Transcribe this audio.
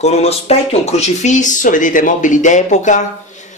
Con uno specchio, un crocifisso, vedete, mobili d'epoca.